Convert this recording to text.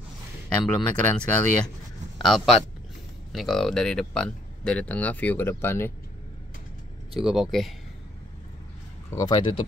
Emblemnya keren sekali ya. Alphard. Ini kalau dari depan, dari tengah view ke depannya cukup oke. Koko Fai tutup.